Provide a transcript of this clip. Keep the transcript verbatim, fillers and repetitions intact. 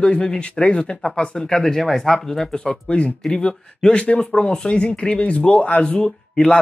dois mil e vinte e três, o tempo tá passando cada dia mais rápido, né, pessoal? Que coisa incrível. E hoje temos promoções incríveis Gol, Azul e